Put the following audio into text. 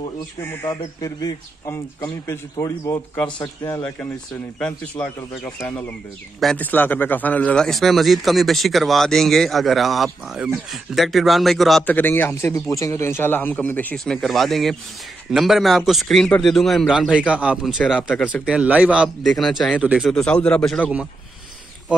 उसके मुताबिक फिर भी हम कमी पेशी थोड़ी बहुत कर सकते हैं, लेकिन इससे नहीं। 35 लाख रुपए का फाइनल हम दे देंगे। 35 लाख रुपए का फाइनल होगा। इसमें मजीद कमी बेशी करवा देंगे। अगर आप डायरेक्ट इमरान भाई को राब्ता करेंगे, हमसे भी पूछेंगे तो इंशाल्लाह हम कमी बेशी इसमें करवा देंगे। नंबर मैं आपको स्क्रीन पर दे दूंगा इमरान भाई का, आप उनसे राब्ता कर सकते हैं। लाइव आप देखना चाहें तो देख सकते हो। साउथ जरा बछड़ा घुमा।